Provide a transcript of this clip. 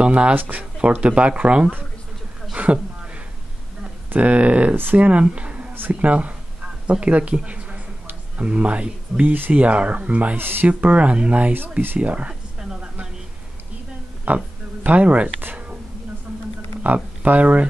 Don't ask for the background. The CNN signal. Okie dokie. My VCR, my super and nice VCR. A pirate. A pirate.